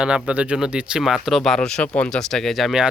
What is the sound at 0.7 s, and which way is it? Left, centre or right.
Speech, right.